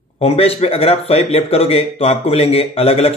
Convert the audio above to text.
Home page पे अगर आप स्वाइप लेफ्ट करोगे तो आपको मिलेंगे अलग अलग।